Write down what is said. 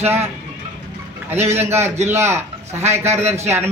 అదేవిధంగా జిల్లా సహాయ కార్యదర్శి.